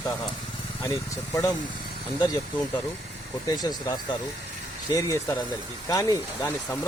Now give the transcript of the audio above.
అని చెప్పడం అందరు చెప్తూ ఉంటారు, కొటేషన్స్ రాస్తారు, షేర్ చేస్తారు అందరికీ. కానీ దాన్ని.